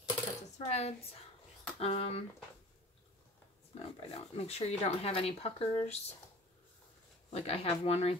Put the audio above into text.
Cut the threads. Nope, I don't. Make sure you don't have any puckers. Like I have one right